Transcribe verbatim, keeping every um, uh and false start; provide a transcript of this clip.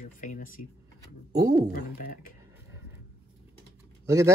Your fantasy Ooh. running back. Look at that.